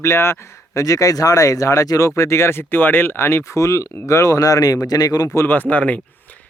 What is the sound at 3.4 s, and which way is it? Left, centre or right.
Speech, left.